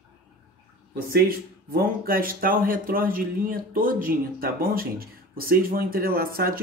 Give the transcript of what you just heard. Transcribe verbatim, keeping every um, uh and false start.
Vocês vão gastar o retrós de linha todinho, tá bom, gente? Vocês vão entrelaçar de